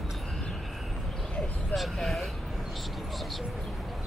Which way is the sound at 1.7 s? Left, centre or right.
Centre.